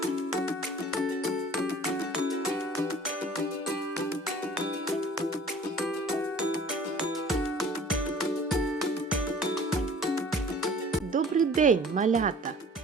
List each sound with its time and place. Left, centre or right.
11.1 s speech: right